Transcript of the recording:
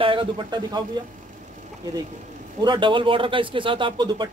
आएगा दुपट्टा दिखाओ भैया, ये देखिए पूरा डबल बॉर्डर का इसके साथ आपको दुपट्टा।